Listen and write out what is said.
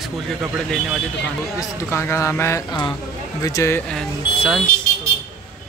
School के कपड़े लेने वाली दुकान, इस दुकान का नाम है विजय एंड सन्स। तो।